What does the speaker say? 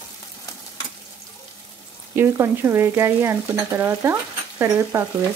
ఇవి కొంచెం వేగాయి అనుకున్న తర్వాత కరివేపాకు.